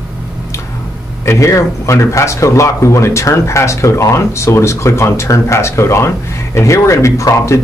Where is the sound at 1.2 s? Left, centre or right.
Left.